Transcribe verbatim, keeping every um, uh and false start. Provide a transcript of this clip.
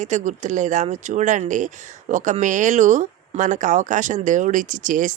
అయితే గుర్తులేదు. ఆమె చూడండి, ఒక మేలు మనకు అవకాశం దేవుడు ఇచ్చి చేస్తే.